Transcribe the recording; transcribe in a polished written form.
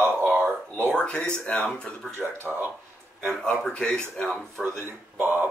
Are lowercase m for the projectile and uppercase M for the bob.